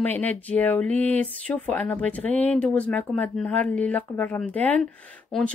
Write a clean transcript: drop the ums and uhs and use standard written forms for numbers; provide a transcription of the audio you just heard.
المؤمنات ديالي، شوفوا أنا بغيت غير ندوز معكم هذا النهار الليلة قبل رمضان. وان.